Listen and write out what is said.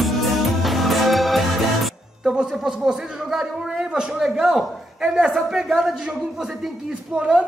Então, se fosse vocês, eu jogaria um Unravel, achou legal? É nessa pegada de joguinho que você tem que ir explorando.